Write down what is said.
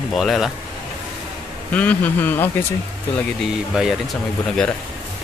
Boleh lah. Oke cuy, itu lagi dibayarin sama ibu negara.